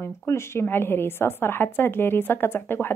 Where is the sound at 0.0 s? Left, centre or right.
Left.